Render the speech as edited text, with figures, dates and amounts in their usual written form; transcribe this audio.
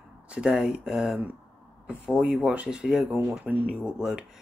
Today, before you watch this video, go and watch my new upload.